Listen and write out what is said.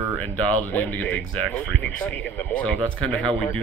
And dialed it in to get the exact frequency. So that's kind of how we do